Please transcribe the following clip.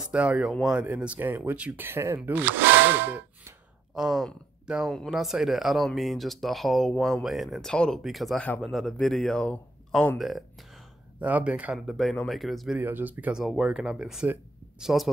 Staria 1 in this game, which you can do a little bit. Now, when I say that, I don't mean just the whole one way and in total, because I have another video on that. Now, I've been kind of debating on making this video just because of work and I've been sick. So I was supposed